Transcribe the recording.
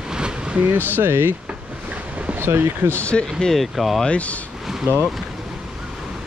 Can you see? So you can sit here, guys. Look.